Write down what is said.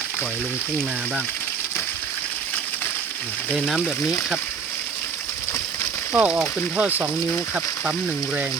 ปล่อยลงทุ่งนาบ้าง ได้น้ำแบบนี้ครับ ท่อออกเป็นท่อ2 นิ้วครับ ปั๊ม1 แรง